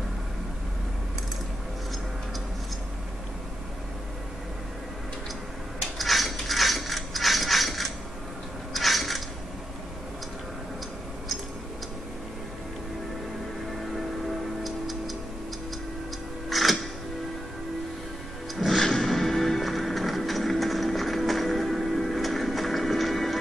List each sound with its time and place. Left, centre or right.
5.9 s mechanisms: centre
8.7 s a sound: centre
14.2 s music: centre
16.4 s music: centre
18.8 s music: centre